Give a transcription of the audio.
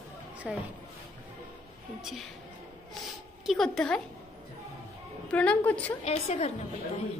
Sorry, কি করতে হয়? প্রণাম করছো? ऐसे करना पड़ता है।